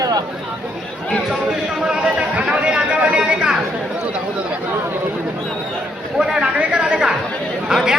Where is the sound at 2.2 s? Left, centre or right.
Right.